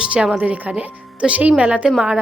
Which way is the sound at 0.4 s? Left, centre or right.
Right.